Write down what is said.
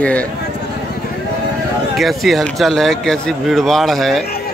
कैसी हलचल है, कैसी भीड़ भाड़ है।